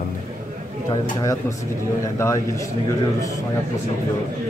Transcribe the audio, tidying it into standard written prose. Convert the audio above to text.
İtalya'daki hayat nasıl gidiyor? Yani daha iyi geliştiğini görüyoruz. Hayat nasıl gidiyor?